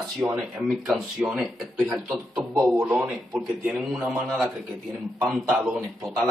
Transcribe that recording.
En mis canciones, estoy harto de estos bobolones, porque tienen una manada que tienen pantalones. Total.